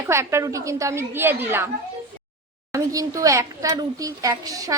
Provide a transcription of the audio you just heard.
দেখো একটা রুটি কিন্তু আমি দিয়ে দিলাম। আমি কিন্তু একটা রুটি একসাথে।